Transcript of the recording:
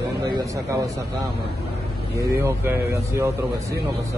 Dónde había sacado esa cama y él dijo que había sido otro vecino que se